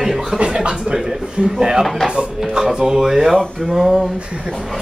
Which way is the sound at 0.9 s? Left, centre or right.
Centre.